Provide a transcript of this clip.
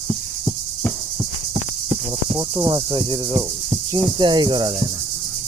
আমরা কত মাছ পাইছি এটা তো চিন্তাই করা যায় না।